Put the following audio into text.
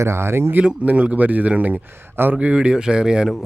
ആരെങ്കിലും നിങ്ങൾക്ക് പരിചിതരുണ്ടെങ്കിൽ അവർക്ക് ഈ വീഡിയോ ഷെയർ ചെയ്യാനും.